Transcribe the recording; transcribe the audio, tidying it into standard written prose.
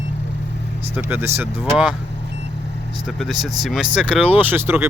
152, 157. Ось це крило щось трохи.